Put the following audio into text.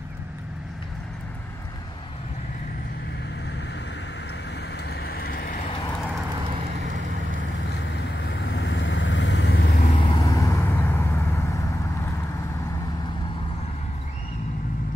(no speech)